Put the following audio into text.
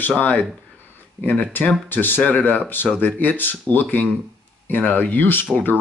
Side and attempt to set it up so that it's looking in a useful direction.